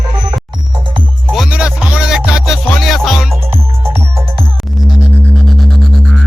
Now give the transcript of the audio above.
বন্ধুরা, সামনে দেখতে পাচ্ছ সোনিয়া সাউন্ড।